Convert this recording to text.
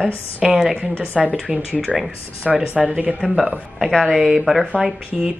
And I couldn't decide between two drinks, so I decided to get them both. I got a butterfly pea.